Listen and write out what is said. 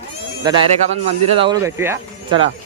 तर डायरेक्ट आपण मंदिरात जाऊन भेटूया, चला.